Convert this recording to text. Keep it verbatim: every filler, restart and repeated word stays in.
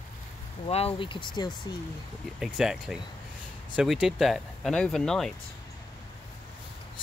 While we could still see. Exactly. So we did that, and overnight,